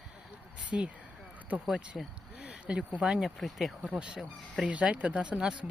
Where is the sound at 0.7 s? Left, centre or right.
Centre.